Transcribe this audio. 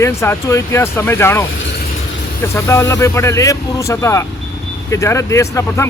બેન, સાચો ઇતિહાસ તમે જાણો કે સરદાર વલ્લભભાઈ પટેલ એ પુરુષ હતા કે જ્યારે દેશના પ્રથમ